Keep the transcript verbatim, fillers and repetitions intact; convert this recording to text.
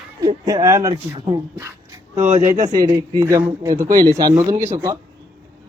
আর কি কম। তো যাইতাছে এটি ফ্রি যামু, এ তো কইলেছে। আর নতুন কিছু ক।